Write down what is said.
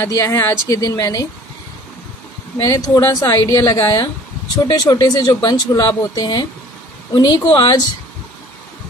दिया है आज के दिन। मैंने थोड़ा सा आइडिया लगाया, छोटे छोटे से जो बंच गुलाब होते हैं उन्हीं को आज।